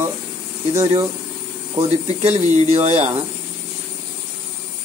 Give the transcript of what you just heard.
ഇതൊരു കൊതിപ്പിക്കൽ വീഡിയോയാണ്.